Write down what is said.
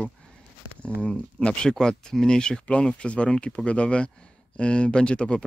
na przykład mniejszych plonów przez warunki pogodowe, będzie to po